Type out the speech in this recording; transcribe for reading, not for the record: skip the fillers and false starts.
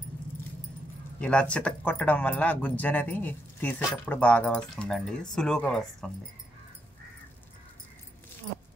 ఇలా చితక కొట్టడం వల్ల గుజ్జు అనేది తీసేటప్పుడు బాగా వస్తుందండి, సులువుగా వస్తుంది.